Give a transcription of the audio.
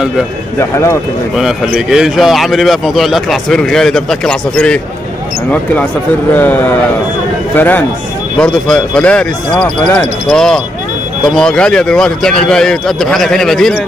ده ده حلاوة كده. ربنا يخليك. إيه ان شاء الله عامل إيه بقى في موضوع الأكل العصافير الغالي ده؟ بتاكل عصافير إيه؟ هنوكل عصافير فرانس. برضه فلارس. آه فلارس. آه طب ما هو غالية دلوقتي، بتعمل بقى إيه؟ بتقدم حاجة ثانية بديل؟